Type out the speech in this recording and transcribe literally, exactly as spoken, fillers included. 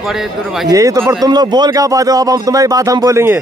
बड़े दुर्भाग्य। यही तो, पर तुम लोग बोल क्या पाते हो, अब हम तुम्हारी बात हम बोलेंगे।